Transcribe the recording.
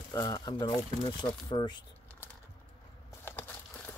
I'm going to open this up first.